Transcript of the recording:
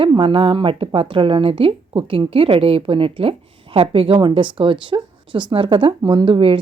మన మట్టి పాత్రలు అనేది కుకింగ్కి రెడీ అయిపోయినట్లే, హ్యాపీగా వండేసుకోవచ్చు. చూస్తున్నారు కదా, ముందు వేడి.